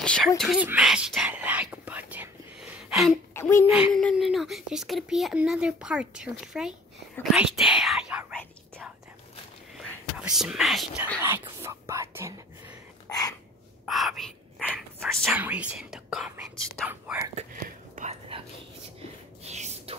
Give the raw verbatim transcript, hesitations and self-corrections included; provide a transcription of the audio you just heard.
Make sure to smash that like button. And, and wait, no, no, no, no, no. There's gonna be another part, right? Okay. Right there, I already tell them. I will smash the like button, and I'll be, and for some reason the comments don't work. But look, he's he's too.